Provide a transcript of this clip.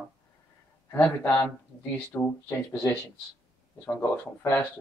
And every time these two change positions. This one goes from fast to